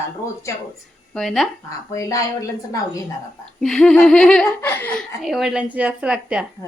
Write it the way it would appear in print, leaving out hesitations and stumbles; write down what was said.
रोजच्या रोज. होय ना? हा, पहिलं आई वडिलांचं नाव घेणार आता. आई वडिलांची जास्त लागत्या.